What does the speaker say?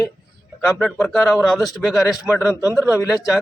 Complaint ಪ್ರಕಾರ ಅವ್ರು ಆದಷ್ಟು ಬೇಗ ಅರೆಸ್ಟ್ ಮಾಡ್ರಿ ಅಂತಂದ್ರೆ ನಾವು ಇಲ್ಲೇ ಚಾ.